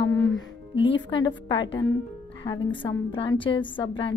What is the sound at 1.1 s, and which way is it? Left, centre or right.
A woman's voice, centre.